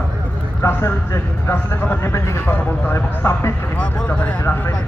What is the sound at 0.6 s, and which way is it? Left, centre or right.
Speech, left.